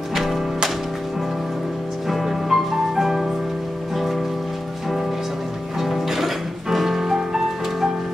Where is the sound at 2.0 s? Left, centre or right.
Centre.